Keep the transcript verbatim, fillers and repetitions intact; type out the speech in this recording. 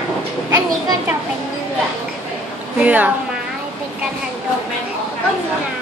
อันนี้ก็จะเป็นเหยือก เหยือก ดอกไม้เป็นกระถางดอกไม้ก็มีน้ำ